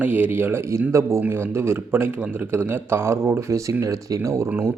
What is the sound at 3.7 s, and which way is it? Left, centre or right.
Speech, right.